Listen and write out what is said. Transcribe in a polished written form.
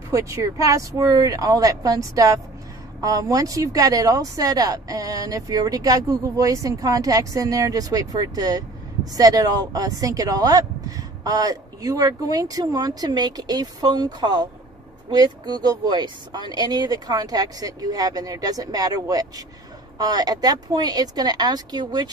Put your password, all that fun stuff. Once you've got it all set up, and if you already got Google Voice and contacts in there, just wait for it to set it all, sync it all up. You are going to want to make a phone call with Google Voice on any of the contacts that you have in there. Doesn't matter which. At that point, it's going to ask you which